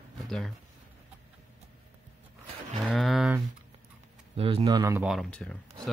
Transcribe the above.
Right there. And there's none on the bottom too.